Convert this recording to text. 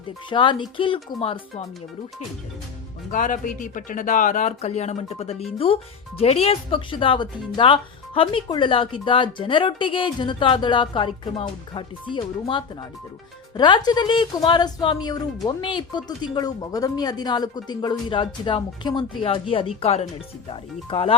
ಅಧ್ಯಕ್ಷ ನಿಖಿಲ್ ಕುಮಾರಸ್ವಾಮಿ ಅವರು ಹೇಳಿದರು. ಬಂಗಾರಪೇಟೆ ಪಟ್ಟಣದ ಆರ್ಆರ್ ಕಲ್ಯಾಣ ಮಂಟಪದಲ್ಲಿ ಇಂದು ಜೆಡಿಎಸ್ ಪಕ್ಷದ ವತಿಯಿಂದ ಹಮ್ಮಿಕೊಳ್ಳಲಾಗಿದ್ದ ಜನರೊಟ್ಟಿಗೆ ಜನತಾದಳ ಕಾರ್ಯಕ್ರಮ ಉದ್ಘಾಟಿಸಿ ಅವರು ಮಾತನಾಡಿದರು. ರಾಜ್ಯದಲ್ಲಿ ಕುಮಾರಸ್ವಾಮಿಯವರು ಒಮ್ಮೆ 20 ತಿಂಗಳು, ಮಗದೊಮ್ಮೆ 14 ತಿಂಗಳು ಈ ರಾಜ್ಯದ ಮುಖ್ಯಮಂತ್ರಿಯಾಗಿ ಅಧಿಕಾರ ನಡೆಸಿದ್ದಾರೆ. ಈ ಕಾಲ.